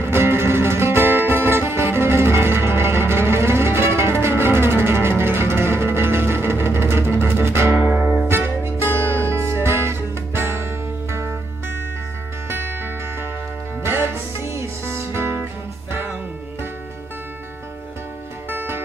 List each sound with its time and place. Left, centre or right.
0.0 s music: right
12.4 s music: right
18.5 s music: right